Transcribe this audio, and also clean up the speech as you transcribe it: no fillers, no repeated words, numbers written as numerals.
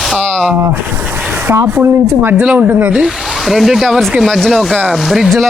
టాపుల నుంచి మధ్యలో ఉంటుంది అది. రెండు టవర్స్కి మధ్యలో ఒక బ్రిడ్జ్లా.